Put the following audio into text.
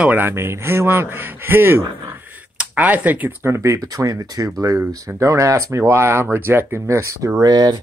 What I mean. Who won't? Who? I think it's going to be between the two blues. And don't ask me why I'm rejecting Mr. Red.